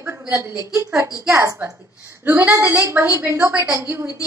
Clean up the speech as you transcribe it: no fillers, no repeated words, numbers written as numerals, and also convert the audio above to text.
रुबीना दिलैक की 30 के आसपास थी। रुबीना दिलैक वहीं विंडो पे टंगी हुई थी।